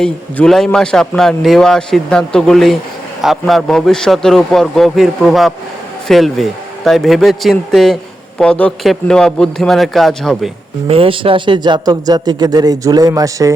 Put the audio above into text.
এই জুলাই মাস আপনার নেওয়া সিদ্ধান্তগুলি আপনার ভবিষ্যতের উপর গভীর প্রভাব ফেলবে, তাই ভেবেচিন্তে পদক্ষেপ নেওয়া বুদ্ধিমানের কাজ হবে। মেষ রাশির জাতক জাতিকাদের এই জুলাই মাসে।